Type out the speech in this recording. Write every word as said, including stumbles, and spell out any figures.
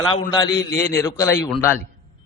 ఎలా ఉండాలి? లేనెరుకలై ఉండాలి.